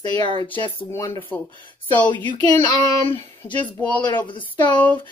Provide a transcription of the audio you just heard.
They are just wonderful. So you can just boil it over the stove.